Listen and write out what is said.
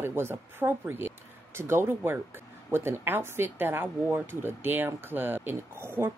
It was appropriate to go to work with an outfit that I wore to the damn club in corporate.